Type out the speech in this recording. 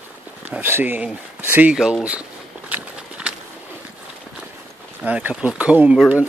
I've seen seagulls and a couple of cormorants.